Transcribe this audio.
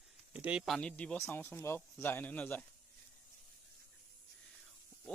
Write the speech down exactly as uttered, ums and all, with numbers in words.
এতিয়া এই পানীত দিব চাওঁচোন বাৰু, যায় নে নাযায়।